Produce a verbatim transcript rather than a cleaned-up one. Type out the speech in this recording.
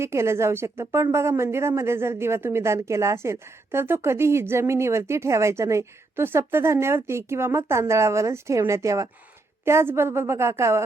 केलं जाऊ शकतं. पण बघा, मंदिरामध्ये जर दिवा तुम्ही दान केला असेल तर तो कधीही जमिनीवरती ठेवायचा नाही, तो सप्तधान्यावरती किंवा मग तांदळावरच ठेवण्यात यावा. त्याचबरोबर बघा का.